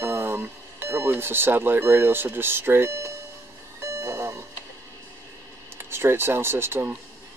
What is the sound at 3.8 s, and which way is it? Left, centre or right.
Music, right.